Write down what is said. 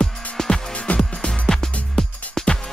(no speech)